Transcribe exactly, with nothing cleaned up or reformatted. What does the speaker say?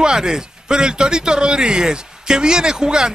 Suárez, pero el Torito Rodríguez, que viene jugando.